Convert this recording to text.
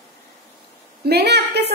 मैंने आपके